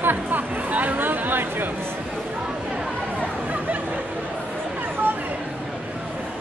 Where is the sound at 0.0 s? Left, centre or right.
Right.